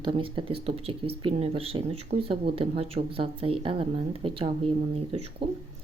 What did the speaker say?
Із 5 стовпчиків спільною вершиночкою заводимо гачок за цей елемент, витягуємо ниточку.